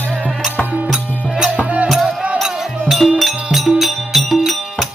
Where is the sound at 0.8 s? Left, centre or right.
Centre.